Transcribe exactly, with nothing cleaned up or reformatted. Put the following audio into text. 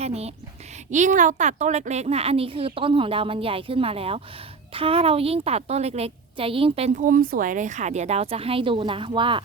นี้ ยิ่งเราตัดต้นเล็กๆนะ อันนี้คือต้นของดาวมันใหญ่ขึ้นมาแล้ว ถ้าเรายิ่งตัดต้นเล็กๆ จะยิ่งเป็นพุ่มสวยเลยค่ะ เดี๋ยวดาวจะให้ดูนะว่า